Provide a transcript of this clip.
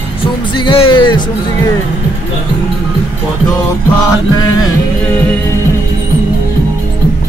Sum zing e, sum zing e. Pawtdawk phat le.